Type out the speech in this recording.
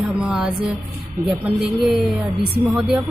हम आज ज्ञापन देंगे डीसी महोदय को।